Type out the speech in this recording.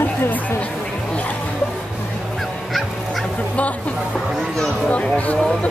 Mom.